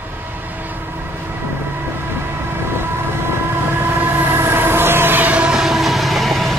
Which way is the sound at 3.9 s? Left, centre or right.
Right.